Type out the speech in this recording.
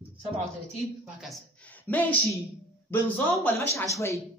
37 وهكذا. ماشي بنظام ولا ماشي عشوائي؟